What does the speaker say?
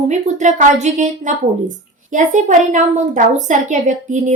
भूमिपुत्र काळजी घेत ना पोलीस. याचे परिणाम मग दाऊद सारख्या व्यक्ती.